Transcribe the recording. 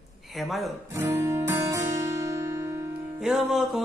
Ré maior. Eu vou.